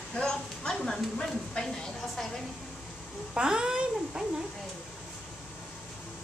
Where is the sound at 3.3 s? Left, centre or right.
Centre.